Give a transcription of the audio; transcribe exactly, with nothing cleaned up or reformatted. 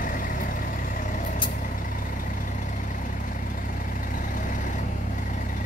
(no speech)